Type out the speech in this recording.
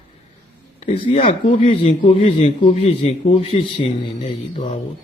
ထိပ်စီးကကိုဖြစ်ခြင်းကိုဖြစ်ခြင်းကိုဖြစ်ခြင်းကိုဖြစ်ခြင်းနေနဲ့ကြီးသွားဖို့။